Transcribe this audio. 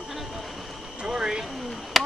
Tori.